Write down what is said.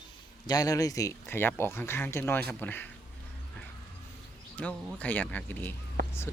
ยายแล้วเลยสิขยับออกข้างๆจักหน่อยครับผมนะ โอ้ขยันครับดีสุด